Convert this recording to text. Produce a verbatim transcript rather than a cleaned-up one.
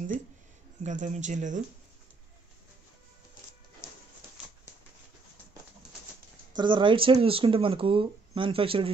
ఇంకా అంతకుమించి ఏం లేదు. తర్వాత రైట్ సైడ్ చూసుకుంటే మనకు మ్యానుఫ్యాక్చర్.